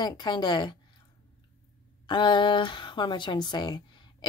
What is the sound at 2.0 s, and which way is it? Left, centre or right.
Speech, centre.